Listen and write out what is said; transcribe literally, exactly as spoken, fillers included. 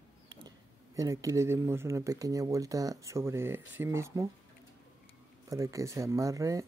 Bien, aquí le dimos una pequeña vuelta sobre sí mismo para que se amarre.